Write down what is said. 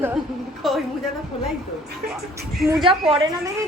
ওই মোজাটা খোলাই তো। মোজা পরে না দেখে।